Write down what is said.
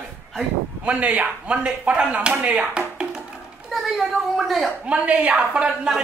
Hay. Mandeya, Mande, fatan na, Mandeya. Nana ya ga Mandeya. Mandeya, fatan nana.